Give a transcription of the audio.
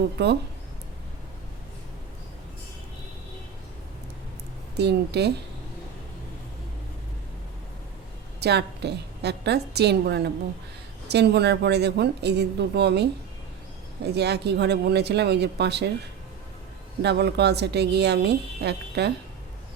দুটো, তিনটে, চারটে, একটা চেন বুনে নেব। চেন বোনার পরে দেখুন এই যে দুটো আমি এই যে একই ঘরে বুনেছিলাম, এই যে পাশের ডাবল ক্রসেটে গিয়ে আমি একটা।